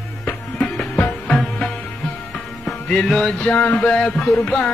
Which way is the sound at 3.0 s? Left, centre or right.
Centre.